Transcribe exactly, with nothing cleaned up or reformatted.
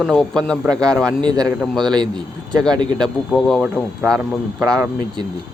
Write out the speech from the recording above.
ఒప్పందం ప్రకారం అన్నీ జరగటం మొదలైంది. బిచ్చగాడికి డబ్బు పోగవటం ప్రారంభం ప్రారంభించింది.